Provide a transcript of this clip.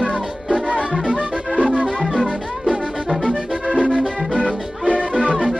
(no speech)